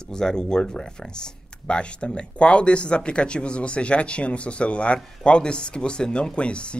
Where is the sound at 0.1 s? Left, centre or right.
Centre.